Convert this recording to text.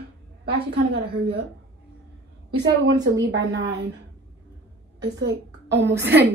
But I actually kind of gotta hurry up. We said we wanted to leave by 9. It's like almost 10.